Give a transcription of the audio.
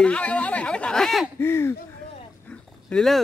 Awe awe awe sare. Lila.